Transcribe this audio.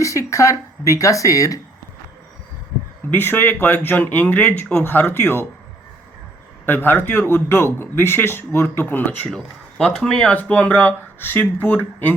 শিক্ষার বিকাশের বিষয়ে কয়েকজন ইংরেজ ও ভারতীয়র উদ্যোগ বিশেষ গুরুত্বপূর্ণ ছিল। প্রথমেই আসবো আমরা শিবপুর।